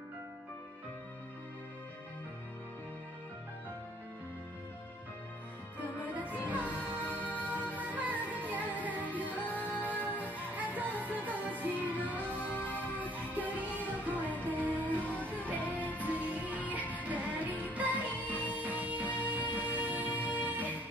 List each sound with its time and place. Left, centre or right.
6.0 s music: centre
12.5 s music: centre
13.4 s music: centre
15.0 s music: centre
16.3 s music: centre